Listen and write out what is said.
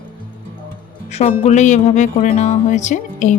সবগুলোই এভাবে করে নেওয়া হয়েছে। এই।